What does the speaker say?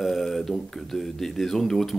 Donc des zones de haute